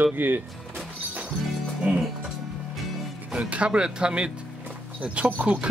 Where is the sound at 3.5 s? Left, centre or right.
Right.